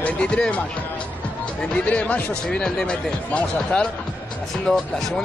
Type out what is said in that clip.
23 de mayo. 23 de mayo se viene el DMT. Vamos a estar haciendo la segunda.